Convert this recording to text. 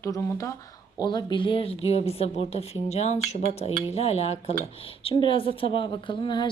Durumu da olabilir diyor bize burada fincan Şubat ayı ile alakalı. Şimdi biraz da tabağa bakalım ve her